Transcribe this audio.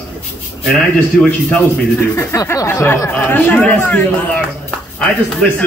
And I just do what she tells me to do. So she rescued the logs. I just listen.